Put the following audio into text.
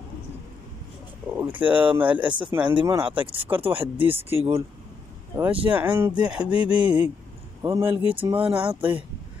وقلت لها مع الأسف ما عندي ما نعطيك. تفكرت واحد ال disque كيقول رجع عندي حبيبي وما لقيت ما نعطيه.